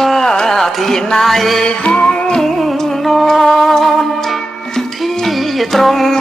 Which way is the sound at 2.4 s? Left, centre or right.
Centre.